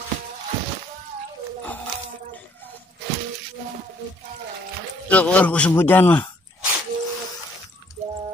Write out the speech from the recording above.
Keluar musim hujan mah.